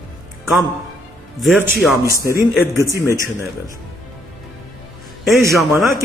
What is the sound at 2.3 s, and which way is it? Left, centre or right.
Speech, centre.